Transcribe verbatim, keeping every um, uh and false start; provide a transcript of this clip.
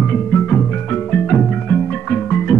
(no speech)